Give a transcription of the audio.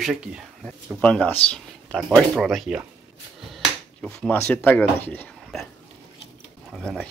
Aqui, né? O pangaço. Tá quase pronto aqui, ó. O fumacê tá grande aqui. Tá vendo aqui?